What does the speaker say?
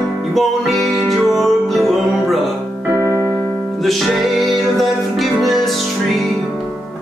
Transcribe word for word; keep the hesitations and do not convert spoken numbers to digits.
You won't need your blue umbrella in the shade of that forgiveness tree.